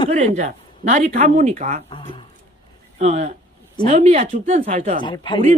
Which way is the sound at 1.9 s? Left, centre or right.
Centre.